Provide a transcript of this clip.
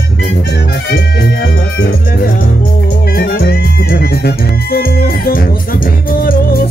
Hacen que mi alma tiemble de amor. Son unos ojos tan primorosos.